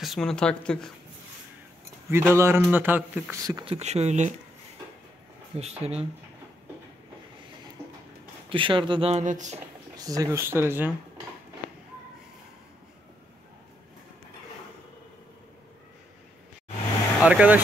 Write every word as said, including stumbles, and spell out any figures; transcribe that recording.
Kısmını taktık. Vidalarını da taktık, sıktık, şöyle göstereyim. Dışarıda daha net size göstereceğim. Arkadaşlar.